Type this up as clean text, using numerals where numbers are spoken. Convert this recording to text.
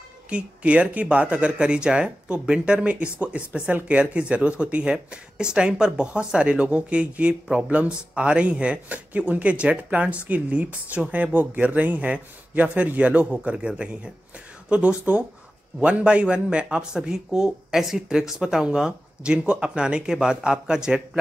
की केयर की बात अगर करी जाए तो विंटर में इसको स्पेशल केयर की ज़रूरत होती है। इस टाइम पर बहुत सारे लोगों के ये प्रॉब्लम्स आ रही हैं कि उनके जेड प्लांट्स की लीव्स जो हैं वो गिर रही हैं या फिर येलो होकर गिर रही हैं। तो दोस्तों, one by one मैं आप सभी को ऐसी ट्रिक्स बताऊंगा जिनको अपनाने के बाद आपका जेड